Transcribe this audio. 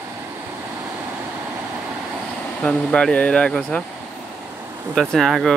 बाढी आइरहेको छ, उता चाहिँ आगो।